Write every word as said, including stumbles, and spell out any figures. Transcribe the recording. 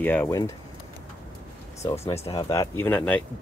uh, wind. So it's nice to have that, even at night.